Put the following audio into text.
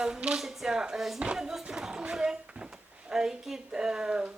Вносяться зміни до структури, які